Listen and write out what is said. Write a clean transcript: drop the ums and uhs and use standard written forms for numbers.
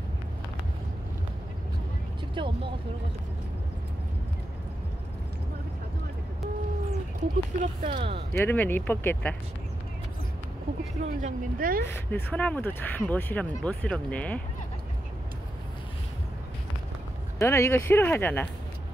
직접 엄마가 들어가서 엄마 여기 자주 와야겠다. 고급스럽다. 여름에는 이뻤겠다. 고급스러운 장미인데? 근데 소나무도 참 멋스럽네. 너는 이거 싫어하잖아.